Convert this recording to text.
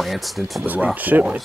Glanced into the rock walls.